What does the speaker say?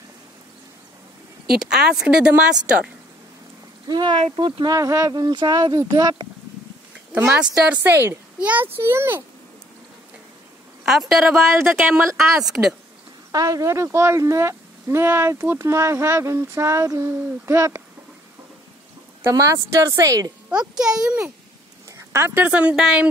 It asked the master. May I put my head inside the gate? The master said, Yes, you may. After a while, the camel asked, I very cold. May I put my head inside the gate? The master said, Okay, you may. After some time,